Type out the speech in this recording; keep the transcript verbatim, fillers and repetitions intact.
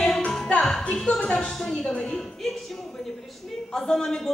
Да, и кто бы там что ни говорил, И к чему бы ни пришли, А за нами.